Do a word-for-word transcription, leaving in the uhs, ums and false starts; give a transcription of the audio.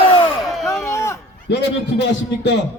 여러분 그거 아십니까?